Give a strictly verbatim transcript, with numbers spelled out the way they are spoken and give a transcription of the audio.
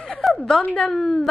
¿Dónde anda?